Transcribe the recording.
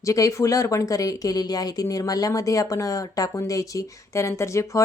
जे काही फुलं अर्पण केलेली आहे ती निर्माल्यामध्ये आपण टाकून द्यायची. त्यानंतर जे फळ